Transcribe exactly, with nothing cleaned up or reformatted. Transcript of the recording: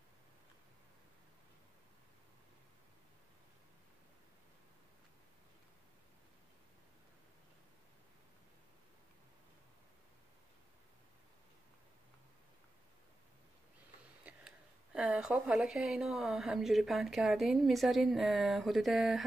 خب حالا که اینو همینجوری پهن کردین، می‌ذارین حدود.